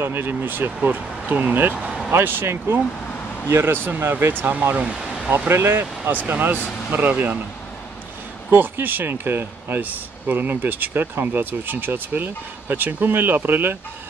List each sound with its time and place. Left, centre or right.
0.0 s speech: right
1.8 s vehicle: centre
2.1 s speech: right
4.3 s speech: right
4.9 s a sound: centre
5.5 s speech: right
8.5 s speech: right
9.8 s speech: right